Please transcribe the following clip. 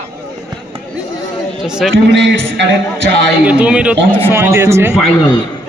2 minutes at a time. 2 minute অতিরিক্ত সময় দিয়েছে। Final.